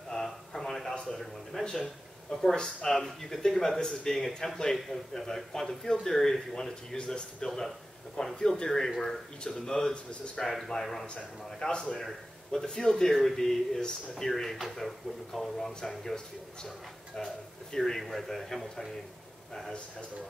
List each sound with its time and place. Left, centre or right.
0.1 s a sound: centre
2.5 s speech: centre
10.4 s a man's voice: centre
11.6 s a man's voice: centre
12.0 s speech: centre
17.7 s a man's voice: centre